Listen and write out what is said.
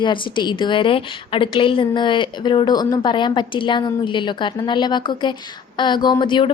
വിചാരിച്ചിട്ട് ഇതുവരെ അടുക്കളയിൽ നിന്നവരോട് ഒന്നും പറയാൻ പറ്റില്ല എന്നൊന്നുമില്ലല്ലോ. കാരണം നല്ല വാക്കൊക്കെ ഗോമതിയോട്.